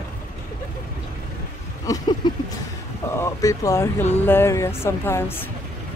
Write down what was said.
Oh, people are hilarious sometimes.